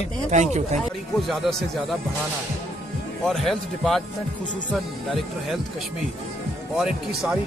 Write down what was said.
Thank you, thank you. को ज़्यादा से ज़्यादा बढ़ाना है और health department, खुसूसन director health Kashmir और इनकी सारी।